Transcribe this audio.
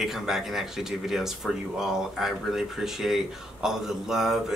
Come back and actually do videos for you all. I really appreciate all of the love.